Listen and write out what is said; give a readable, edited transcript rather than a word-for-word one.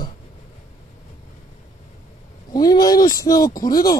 お見舞いの品はこれだ。